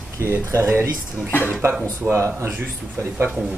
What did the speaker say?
Qui est très réaliste, donc il fallait pas qu'on soit injuste, ou il fallait pas qu'on.